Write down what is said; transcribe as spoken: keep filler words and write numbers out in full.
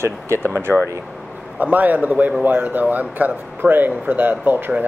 Should get the majority. On my end of the waiver wire, though, I'm kind of praying for that vulturing.